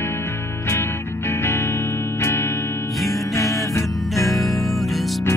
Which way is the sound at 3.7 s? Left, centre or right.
Left.